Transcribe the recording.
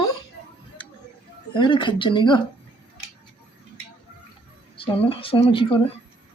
আরে খাচ্ছেনি গো। সোনু, সোনু কি করে?